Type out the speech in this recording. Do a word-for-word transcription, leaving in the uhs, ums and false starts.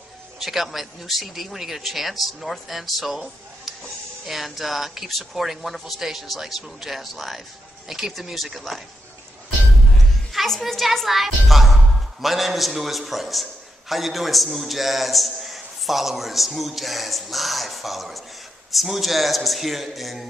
Check out my new C D when you get a chance, North End Soul. And uh, keep supporting wonderful stations like Smooth Jazz Live. And keep the music alive. Hi, Smooth Jazz Live. Hi, my name is Louis Price. How you doing, Smooth Jazz followers, Smooth Jazz Live followers? Smooth Jazz was here in